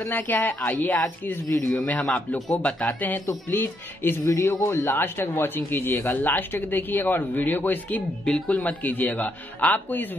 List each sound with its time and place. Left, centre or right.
0.0 s speech: left